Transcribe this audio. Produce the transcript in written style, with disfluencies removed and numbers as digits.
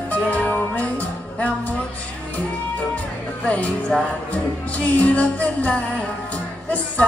Tell me how much she is the things I do. She loves the life.